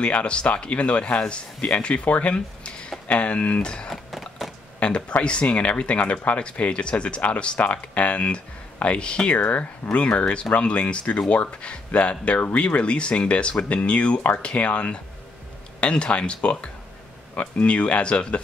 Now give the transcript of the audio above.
Out of stock, even though it has the entry for him, and the pricing and everything on their products page, it says it's out of stock. And I hear rumors, rumblings through the warp that they're re-releasing this with the new Archaon End Times book, new as of the